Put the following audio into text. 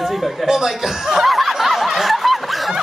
知佢嘅。 Oh my god！